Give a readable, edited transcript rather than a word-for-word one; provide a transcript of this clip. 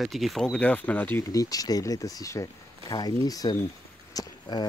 Solche Fragen darf man natürlich nicht stellen, das ist ein Geheimnis.